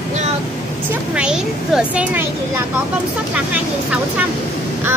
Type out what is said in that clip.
Chiếc máy rửa xe này thì là có công suất là 2600.